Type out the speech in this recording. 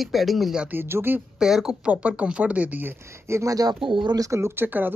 एक पैडिंग मिल जाती है जो कि पैर को प्रॉपर कंफर्ट देती है। एक मैं जब आपको ओवरऑल इसका लुक चेक करा दूँ।